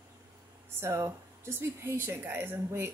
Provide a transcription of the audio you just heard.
So just be patient, guys, and wait.